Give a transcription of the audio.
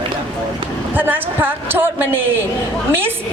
ธนพัฒน์โชตมณี มิส